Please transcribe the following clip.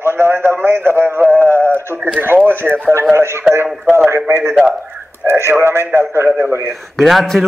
Fondamentalmente per tutti i tifosi e per la città di Marsala che merita sicuramente altre categorie. Grazie.